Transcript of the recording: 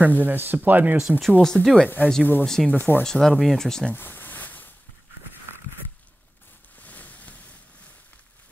Crimson has supplied me with some tools to do it, as you will have seen before, so that'll be interesting.